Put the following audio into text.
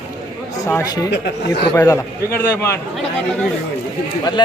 601 रुपये झाला.